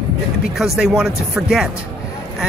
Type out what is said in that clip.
Because they wanted to forget.